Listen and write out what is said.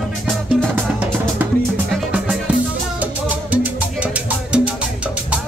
(no speech)